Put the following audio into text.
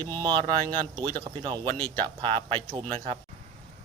มารายงานตัวนะครับพี่น้องวันนี้จะพาไปชมนะครับ